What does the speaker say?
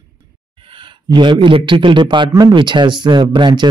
You have electrical department, which has branches.